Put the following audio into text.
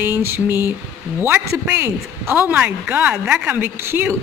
Me what to paint. Oh my god, that can be cute.